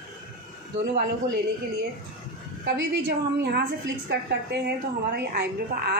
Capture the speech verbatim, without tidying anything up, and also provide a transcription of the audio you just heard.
दोनों बालों को लेने के लिए। कभी भी जब हम यहाँ से फ्लिक्स कट करते हैं तो हमारा ये आईब्रो का।